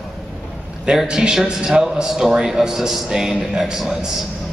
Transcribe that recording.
Their t-shirts tell a story of sustained excellence.